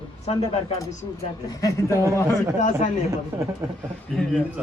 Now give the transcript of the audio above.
Sen de ver kardeşim giderken. Tamam abi. Daha senle yapalım. Bildiğiniz.